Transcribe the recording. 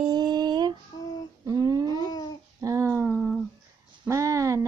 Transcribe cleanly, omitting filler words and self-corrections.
Mana?